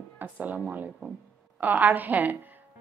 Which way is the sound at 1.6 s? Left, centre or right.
Right.